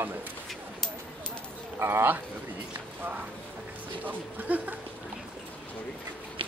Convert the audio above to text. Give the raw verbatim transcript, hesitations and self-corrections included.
A, dobrý.